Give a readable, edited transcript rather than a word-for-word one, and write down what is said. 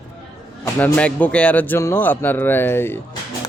আপনার ম্যাকবুক এয়ারের জন্য আপনার।